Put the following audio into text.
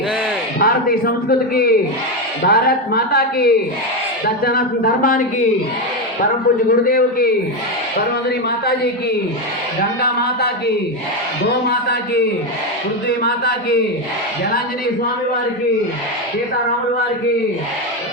భారతీయ సంస్కృతికి, భారత్ మాతాకి, సత్యనాథ ధర్మానికి, పరమ పూజ్య గురుదేవుకి, పరమందరి మాతాజీకి, గంగా మాతాకి, గో మాతాకి, పృథ్వీ మాతాకి, జలాంజనేయ స్వామి వారికి, సీతారాముల వారికి.